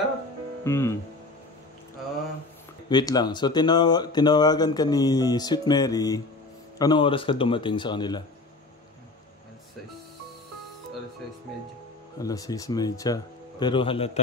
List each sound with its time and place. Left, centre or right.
0.7 s speech: centre
2.9 s speech: centre
12.2 s speech: centre